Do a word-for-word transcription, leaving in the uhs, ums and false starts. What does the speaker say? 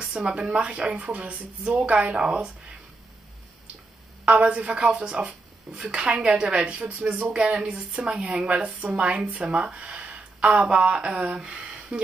Zimmer bin, mache ich euch ein Foto. Das sieht so geil aus. Aber sie verkauft es auf, für kein Geld der Welt. Ich würde es mir so gerne in dieses Zimmer hier hängen, weil das ist so mein Zimmer. Aber, äh,